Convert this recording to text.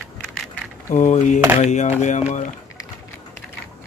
ओ ये भाई आ गया हमारा।